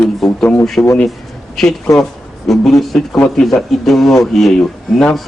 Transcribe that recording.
Тому що вони чітко будуть слідкувати за ідеологією. На